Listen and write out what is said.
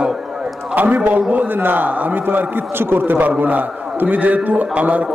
আমি বলবো যে না, আমি তোমার কিচ্ছু করতে পারবো না, তুমি যেহেতু আমার।